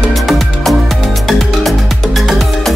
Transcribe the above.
(no speech)